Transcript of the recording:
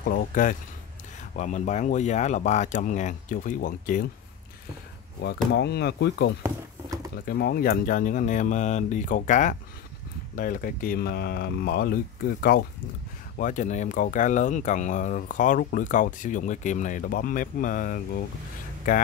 Là ok. Và mình bán với giá là 300.000 chưa phí vận chuyển. Và cái món cuối cùng là cái món dành cho những anh em đi câu cá. Đây là cái kìm mở lưỡi câu. Quá trình anh em câu cá lớn cần khó rút lưỡi câu thì sử dụng cái kìm này để bấm mép của cá.